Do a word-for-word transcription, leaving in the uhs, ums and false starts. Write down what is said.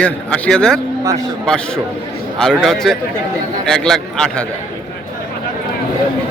আশি হাজার পাঁচশো। আর ওটা হচ্ছে এক লাখ আট হাজার।